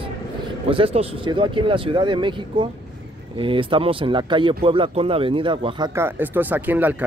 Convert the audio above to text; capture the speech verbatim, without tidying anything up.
Pues esto sucedió aquí en la Ciudad de México. Eh, estamos en la calle Puebla con Avenida Oaxaca. Esto es aquí en la alcaldía.